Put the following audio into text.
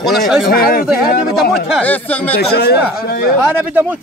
اسمع، هذه بدي اموتها. أنا بدي أموت.